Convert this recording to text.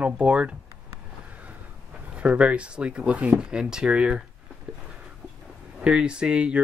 Board for a very sleek looking interior. Here you see your